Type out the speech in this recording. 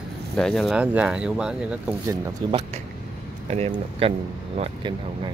Để cho lá già hiếu bán cho các công trình ở phía Bắc. Anh em cần loại cây hồng này.